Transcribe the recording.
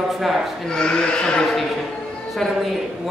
Tracks in a New York subway station. Suddenly,